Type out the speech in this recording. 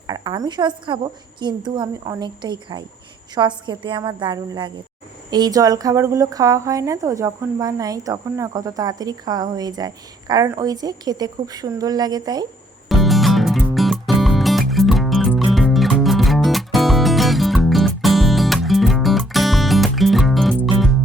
আর আমি সস খাবো, কিন্তু আমি অনেকটাই খাই। সস খেতে আমার দারুণ লাগে। এই জলখাবারগুলো খাওয়া হয় না তো, যখন বানাই তখন না কত তাড়াতাড়ি খাওয়া হয়ে যায়, কারণ ওই যে খেতে খুব সুন্দর লাগে তাই।